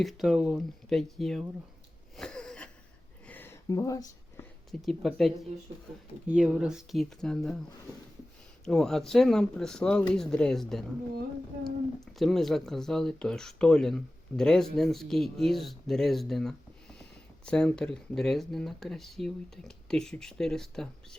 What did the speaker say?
Талон 5 євро. Бачиш? Це типа 5 Следующую покупку. євро скидка, да. О, а це нам прислали із Дрездена. Боже. Це ми заказали той Штолен. Дрезденський із Дрездена. Центр Дрездена красивий такий. 1400.